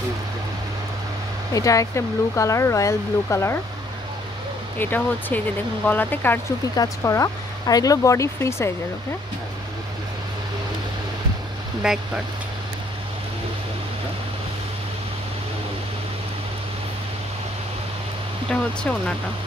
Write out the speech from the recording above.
এটা একটা blue colour, royal blue colour. এটা হচ্ছে এই যে দেখুন গলাতে কারচুপি কাজ করা, আর এগুলো বডি ফ্রি সাইজের। ওকে, ব্যাক পার্ট। এটা হচ্ছে ওনাটা।